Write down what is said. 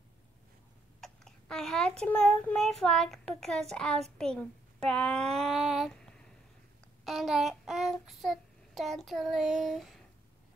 I had to move my flag because I was being bad, and I accidentally.